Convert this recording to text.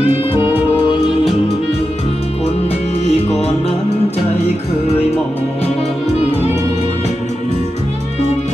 คน คนที่ก่อนนั้นใจเคยมอง มน ทุก